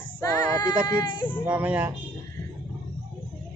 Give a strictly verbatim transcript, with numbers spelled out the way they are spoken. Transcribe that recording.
Uh, kita kits mamaya.